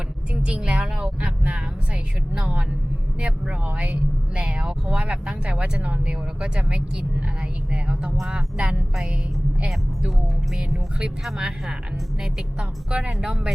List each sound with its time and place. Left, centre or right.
0.4 s speech: right
9.6 s speech: centre
11.0 s speech: right